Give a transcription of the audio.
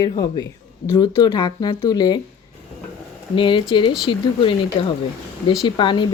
হবে। দ্রুত ঢাকনা তুলে নেড়ে চেড়ে সিদ্ধ করে নিতে হবে। বেশি পানি।